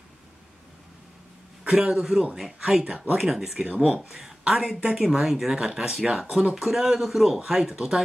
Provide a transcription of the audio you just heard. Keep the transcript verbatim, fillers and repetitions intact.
クラウドフローをね、履いたわけなんですけれども、あれだけ前に出なかった足が、このクラウドフローを履いた途端。